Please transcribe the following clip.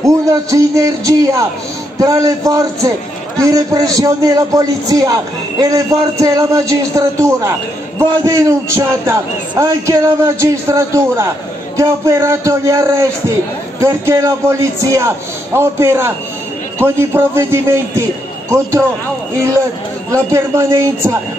Una sinergia tra le forze di repressione della polizia e le forze della magistratura. Va denunciata anche la magistratura che ha operato gli arresti, perché la polizia opera con i provvedimenti contro la permanenza.